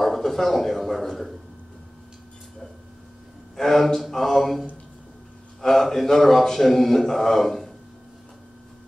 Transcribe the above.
With a felony on my record. And another option,